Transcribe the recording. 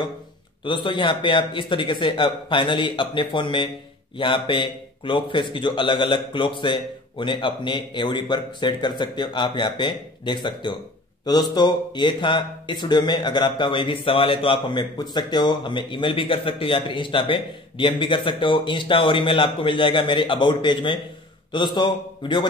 तो दोस्तों यहाँ पे आप इस तरीके से फाइनली अपने फोन में यहाँ पे क्लॉक फेस की जो अलग अलग क्लॉक्स है उन्हें अपने एओडी पर सेट कर सकते हो, आप यहाँ पे देख सकते हो। तो दोस्तों ये था इस वीडियो में। अगर आपका कोई भी सवाल है तो आप हमें पूछ सकते हो, हमें ईमेल भी कर सकते हो या फिर इंस्टा पे डीएम भी कर सकते हो। इंस्टा और ईमेल आपको मिल जाएगा मेरे अबाउट पेज में। तो दोस्तों वीडियो को